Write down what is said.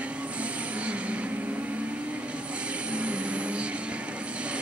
(no speech)